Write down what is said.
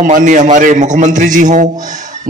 माननीय हमारे मुख्यमंत्री जी हों।